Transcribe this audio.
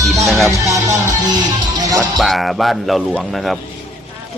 ฐินนะครับ วัดป่าบ้านเราหลวงนะครับ